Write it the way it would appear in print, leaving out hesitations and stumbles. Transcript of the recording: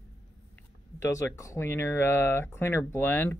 Does a cleaner blend.